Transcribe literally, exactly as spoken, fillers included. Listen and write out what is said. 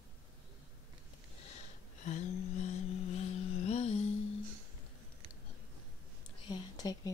Run, run, run, run. Yeah, take me.